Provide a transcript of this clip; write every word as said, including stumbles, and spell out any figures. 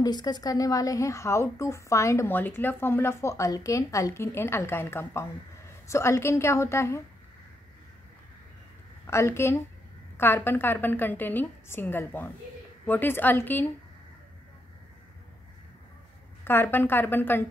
Discuss करने वाले हैं how to find molecular formula for alkane, alkene and alkyne compound. So alkane क्या होता है? Alkane carbon carbon containing single bond. What is alkene? Carbon carbon.